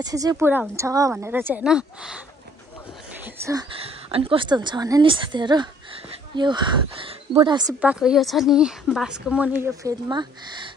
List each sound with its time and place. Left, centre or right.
0.0 s a woman's voice: centre
3.4 s speech: centre
7.8 s a woman's voice: centre